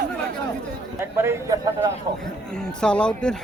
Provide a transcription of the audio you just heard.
Salauddin.